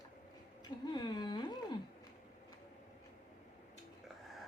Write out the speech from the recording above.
อื้อหือ